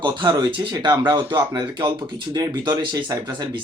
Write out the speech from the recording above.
কথা রয়েছে, সেটা আমরা হয়তো আপনাদেরকে অল্প কিছুদিনের ভিতরে সেই সাইপ্রাসের।